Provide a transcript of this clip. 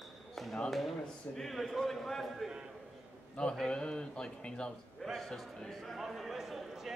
She not? No, her like hangs out with her sisters.